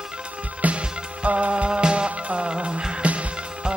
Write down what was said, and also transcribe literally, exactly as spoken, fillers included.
Uh, uh.